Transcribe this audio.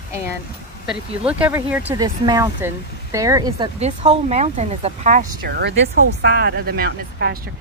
But if you look over here to this mountain, this whole mountain is a pasture, or this whole side of the mountain is a pasture.